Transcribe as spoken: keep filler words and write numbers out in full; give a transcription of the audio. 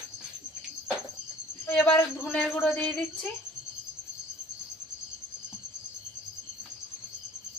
এবার ধনের গুঁড়ো দিয়ে দিচ্ছি।